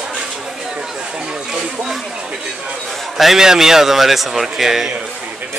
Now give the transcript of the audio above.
A mí me da miedo tomar eso porque...